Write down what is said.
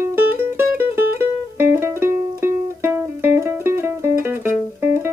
(no speech)